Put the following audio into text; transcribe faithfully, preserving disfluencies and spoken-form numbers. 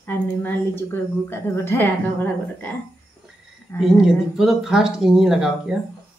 ᱟᱨ ᱱᱩᱭ ᱢᱟ ᱞᱤᱪᱩ ᱠᱚ ᱟᱹᱜᱩ ᱠᱟᱜ ᱫᱚ ᱜᱚᱴᱟᱭ ᱟᱸᱠᱟᱣ ᱵᱟᱲᱟ ᱜᱚᱫ ᱠᱟᱜᱼᱟ᱾ ᱤᱧ ᱜᱮ ᱫᱤᱯᱩ ᱫᱚ ᱯᱷᱟᱥᱴ ᱤᱧᱤᱧ ᱞᱟᱜᱟᱣ ᱠᱮᱜᱼᱟ।